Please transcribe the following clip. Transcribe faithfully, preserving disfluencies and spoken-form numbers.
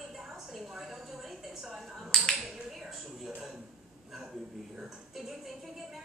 Leave the house anymore. I don't do anything, so I'm, I'm honored that you're here. So yeah, I'm happy to be here. Did you think you'd get married?